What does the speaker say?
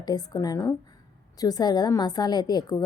పట్టేసుకున్నాను. చూసారు కదా, మసాలా అయితే ఎక్కువగా.